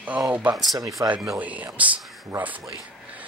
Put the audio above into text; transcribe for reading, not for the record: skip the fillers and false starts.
about 75 milliamps, roughly.